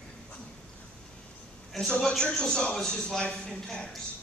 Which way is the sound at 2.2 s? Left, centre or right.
Centre.